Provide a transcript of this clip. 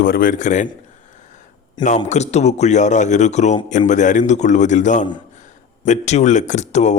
வரவேற்கிறேன். நாம் கிறிஸ்துவுக்குள் யாராக இருக்கிறோம் என்பதை அறிந்து கொள்வதில்தான் வெற்றியுள்ள கிறிஸ்தவ.